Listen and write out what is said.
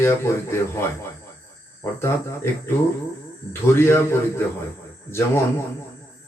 পড়িতে হয়, অর্থাৎ একটু ধরিয়া পড়িতে হয়। যেমন।